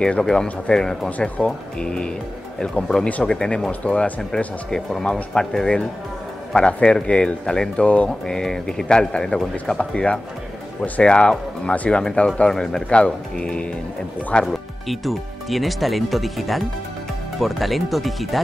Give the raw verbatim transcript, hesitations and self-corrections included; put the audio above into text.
Que es lo que vamos a hacer en el Consejo y el compromiso que tenemos todas las empresas que formamos parte de él para hacer que el talento eh, digital, talento con discapacidad, pues sea masivamente adoptado en el mercado y empujarlo. ¿Y tú, tienes talento digital? Por Talento Digital.